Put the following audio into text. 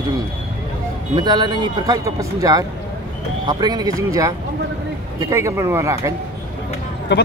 Jong ngi. Mynta lada ngi pyrkhat ïa u passenger hapdeng kane ka jingjia, te kaei kan wanrah kan?